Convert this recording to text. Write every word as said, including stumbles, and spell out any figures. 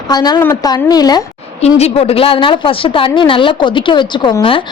அதனால நம்ம தண்ணியில் இஞ்சி போட்டுக்கலாம். அதனால ஃபஸ்ட்டு தண்ணி நல்லா கொதிக்க வச்சுக்கோங்க.